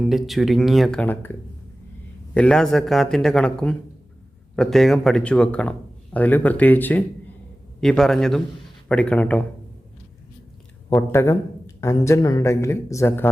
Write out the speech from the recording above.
ചുരുങ്ങിയ കണക്ക്. എല്ലാ സക്കാത്തിന്റെ കണക്കും പ്രത്യേകം പഠിച്ചു വെക്കണം. അതിൽ പ്രത്യേകിച്ച് ഈ പറഞ്ഞതും പഠിക്കണം കേട്ടോ. ഒട്ടകം 5 എണ്ണം ഉണ്ടെങ്കിൽ സക്കാത്ത്.